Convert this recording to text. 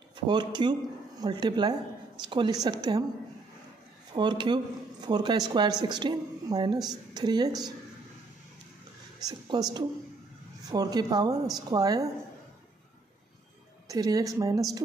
4 cube multiply, इसको लिख सकते हैं हम 4 क्यूब, 4 का square 16 minus 3x equals to 4 की power square 3x minus 2।